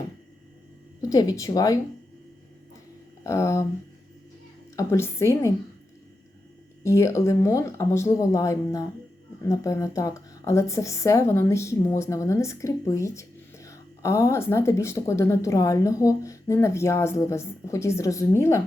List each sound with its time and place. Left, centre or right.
1.0 s a woman's voice: centre
3.2 s a woman's voice: centre
4.8 s a woman's voice: centre
6.8 s a woman's voice: centre